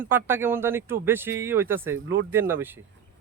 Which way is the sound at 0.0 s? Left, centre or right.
Centre.